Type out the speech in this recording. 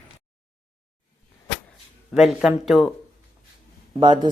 Welcome to Badu.